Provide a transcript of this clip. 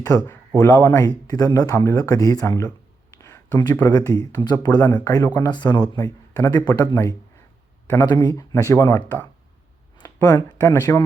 जिथं ओलावा नाही तिथं न थांबलेलं कधीही चांगलं. तुमची प्रगती, तुमचं पुढं जाणं काही लोकांना सहन होत नाही, त्यांना ते पटत नाही, त्यांना तुम्ही नशिबान वाटता. पण त्या नशिबा.